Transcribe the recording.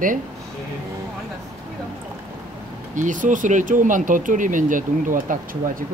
이 소스를 조금만 더 졸이면 이제 농도가 딱 좋아지고.